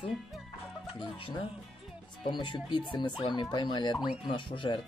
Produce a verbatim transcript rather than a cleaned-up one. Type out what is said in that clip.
Отлично. С помощью пиццы мы с вами поймали одну нашу жертву.